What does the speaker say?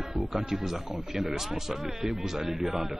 Quand il vous a confié une responsabilité, vous allez lui rendre.